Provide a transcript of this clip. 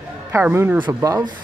Power moonroof above.